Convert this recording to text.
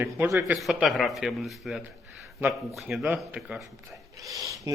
Може, якась фотографія буде стояти на кухні, да? Така, щоб це.